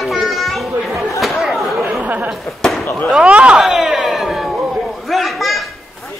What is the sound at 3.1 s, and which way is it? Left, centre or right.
Speech, centre.